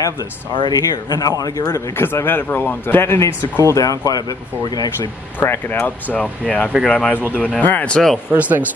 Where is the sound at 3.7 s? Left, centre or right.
Left.